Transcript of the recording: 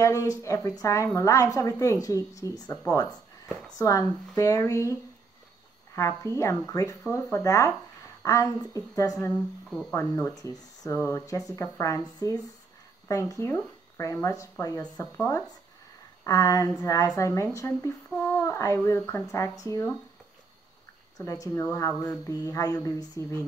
Relish every time, limes, everything she supports. So I'm very happy, I'm grateful for that, and it doesn't go unnoticed. So Jessica Francis, thank you very much for your support. And as I mentioned before, I will contact you to let you know how you'll be receiving.